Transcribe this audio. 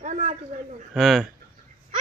হ্যাঁ।